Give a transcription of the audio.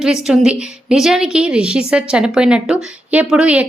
Twist ఉంది. నిజానికి Rishi sir చనిపోయినట్టు ఎప్పుడు.